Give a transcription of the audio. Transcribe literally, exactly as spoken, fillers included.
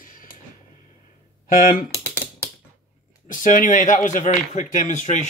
Um, so anyway, that was a very quick demonstration.